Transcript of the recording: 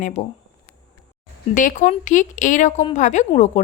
নেব। দেখুন, ঠিক এই রকমভাবে গুঁড়ো করে।